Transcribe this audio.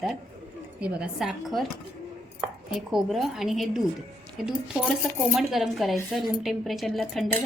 हे बघा, साखर, हे खोबरं आणि हे दूध. हे दूध थोडंसं कोमट गरम करायचं, रूम टेम्परेचरला थंड.